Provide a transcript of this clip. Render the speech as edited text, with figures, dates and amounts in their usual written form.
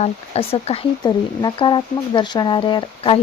असं काहीतरी नकारात्मक दर्शवणाऱ्या काही.